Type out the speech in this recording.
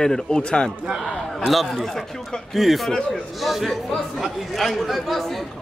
All time. Lovely. Beautiful.